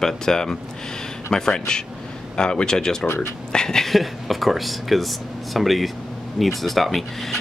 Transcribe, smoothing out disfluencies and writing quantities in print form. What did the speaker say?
But my French, which I just ordered, of course, because somebody needs to stop me.